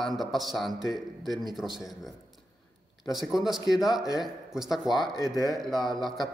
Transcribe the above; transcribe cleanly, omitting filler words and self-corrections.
Banda passante del microserver. La seconda scheda è questa qua ed è la